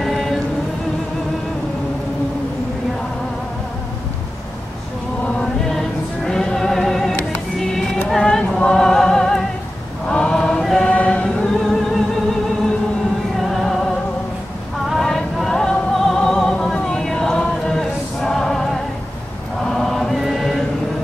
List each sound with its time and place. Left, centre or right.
0.0 s music: centre
5.2 s music: centre
7.5 s a sound: centre
8.1 s a capella: centre
10.0 s choir: centre
10.9 s music: centre
14.9 s music: centre
19.6 s chant: centre